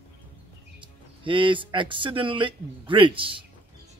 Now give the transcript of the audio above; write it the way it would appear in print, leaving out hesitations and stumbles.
He is exceedingly great.